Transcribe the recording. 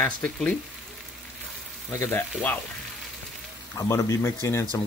Drastically. Look at that. Wow. I'm going to be mixing in some